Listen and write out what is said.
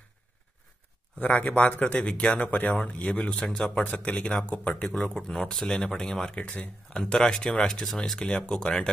अगर आगे बात करते हैं विज्ञान और पर्यावरण, ये भी लूसेंट से आप पढ़ सकते हैं, लेकिन आपको पर्टिकुलर कुछ नोट्स लेने पड़ेंगे मार्केट से। अंतर्राष्ट्रीय एवं राष्ट्रीय समय, इसके लिए आपको करंट।